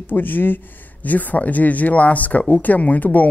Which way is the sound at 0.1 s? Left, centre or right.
Left.